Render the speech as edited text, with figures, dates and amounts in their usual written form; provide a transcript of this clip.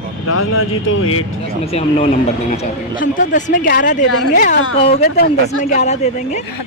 राजनाथ जी तो 8। 10 में से हम 9 नंबर देना चाहते हैं। हम तो 10 में 11 दे देंगे, आप कहोगे तो हम 10 में 11 दे देंगे।